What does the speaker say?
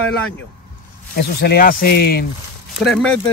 Del año. Eso se le hace 3 meses.